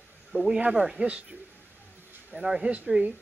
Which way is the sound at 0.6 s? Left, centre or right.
Right.